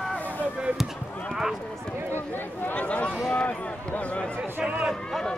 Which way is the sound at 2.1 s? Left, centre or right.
Left.